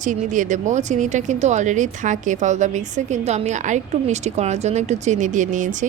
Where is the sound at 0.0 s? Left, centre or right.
Right.